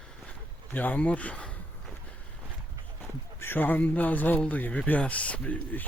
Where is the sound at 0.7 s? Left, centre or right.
Left.